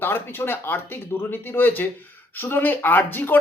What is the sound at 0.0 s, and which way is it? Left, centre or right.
A man's voice, left.